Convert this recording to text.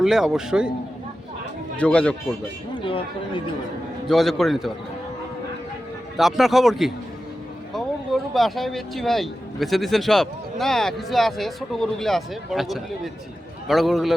করলে অবশ্যই যোগাযোগ করবেন। যোগাযোগ করে নিতে পারবেন। যোগাযোগ করে নিতে পারবেন। তা আপনার খবর কি? খবর গরু বাসায় বেচছি ভাই। বেচে দিচ্ছেন সব? না, কিছু আছে, ছোট গরুগুলো আছে, বড় গরুগুলো বেচছি। বড় গরুগুলো।